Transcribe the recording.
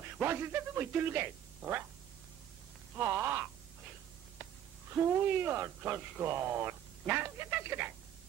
忘れてでも言ってるかい。ああ、そういや確か。なんか確かだ。